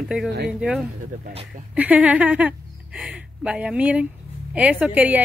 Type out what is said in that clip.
Tengo bien yo. Vaya, miren. Eso quería.